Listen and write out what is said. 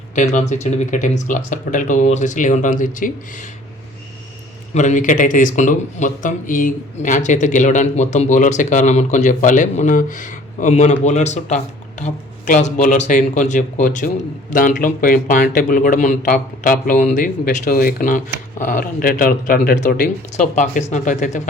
10 runs ఇచ్చిండు, wicket ఏం తీసుకోవాలి. అక్షర్ పటేల్ 2 ఓవర్స్ ఇచ్చి 11 రన్స్ ఇచ్చి మరి వికెట్ అయితే తీసుకుండు. మొత్తం ఈ మ్యాచ్ అయితే గెలవడానికి మొత్తం బౌలర్సే కారణం అనుకొని చెప్పాలి. మన bowlers top class bowlers అనుకొని చెప్పుకోవచ్చు. దాంట్లో పాయింట్ టేబుల్ కూడా మన టాప్లో ఉంది, best run rate తోటి. సో పాకిస్తాన్ అయితే.